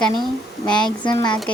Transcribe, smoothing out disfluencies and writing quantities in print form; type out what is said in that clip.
కానీ మ్యాక్సిమం నాకు.